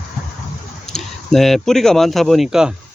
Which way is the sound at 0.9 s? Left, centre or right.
Centre.